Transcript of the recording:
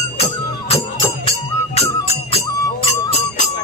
(no speech)